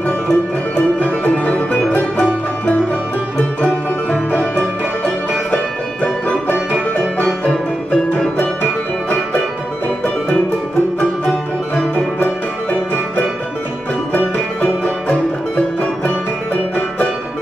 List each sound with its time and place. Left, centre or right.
0.3 s music: left
11.0 s music: centre
14.6 s music: left